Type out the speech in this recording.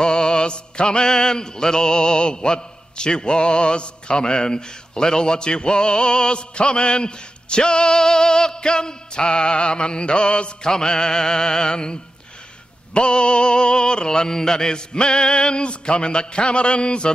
Was coming, little what she was coming, little what she was coming, Jock and Tam and us coming. Borland and his men's coming, the Camerons.